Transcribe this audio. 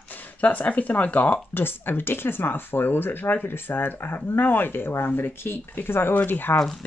So that's everything I got. Just a ridiculous amount of foils, which, like I just said, I have no idea where I'm going to keep because I already have